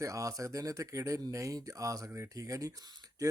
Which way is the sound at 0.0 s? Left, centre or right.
Right.